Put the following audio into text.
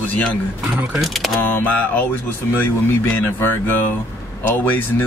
Was younger. Okay. I always was familiar with me being a Virgo. Always knew.